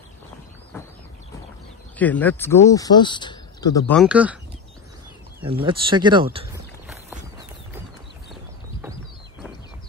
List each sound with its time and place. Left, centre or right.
2.0 s speech: centre
5.5 s speech: centre